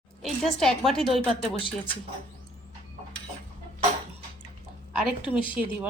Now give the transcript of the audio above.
এই জাস্ট এক বাটি দই পাততে বসিয়েছি, আর একটু মিশিয়ে দিব।